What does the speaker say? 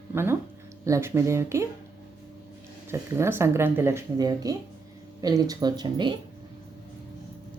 మనం లక్ష్మీదేవికి చక్కగా సంక్రాంతి లక్ష్మీదేవికి వెలిగించుకోవచ్చండి.